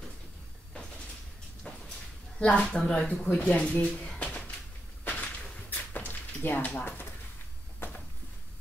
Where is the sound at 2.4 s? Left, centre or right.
Centre.